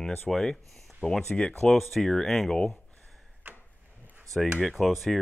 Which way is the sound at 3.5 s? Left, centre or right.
Right.